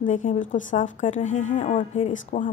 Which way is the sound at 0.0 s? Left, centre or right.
Left.